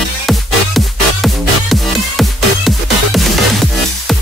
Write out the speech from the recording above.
(no speech)